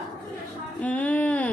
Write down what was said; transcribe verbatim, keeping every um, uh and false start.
হুম।